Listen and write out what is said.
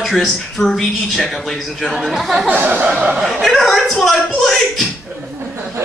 For a VD checkup, ladies and gentlemen. It hurts when I blink!